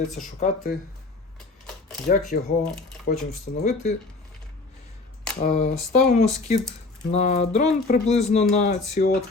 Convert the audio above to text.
Шукати, як його потім встановити. Ставимо скид на дрон приблизно на ці.